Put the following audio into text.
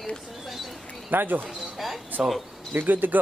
Nigel, so you're good to go.